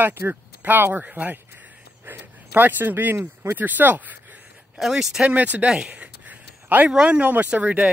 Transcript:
Back your power by practicing being with yourself at least 10 minutes a day. I run almost every day.